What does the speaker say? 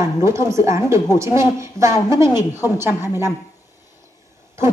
Nối thông dự án đường Hồ Chí Minh vào năm 2025. Thủ